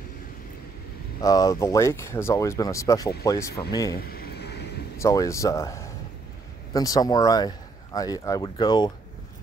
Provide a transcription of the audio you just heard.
The lake has always been a special place for me. It's always been somewhere I would go.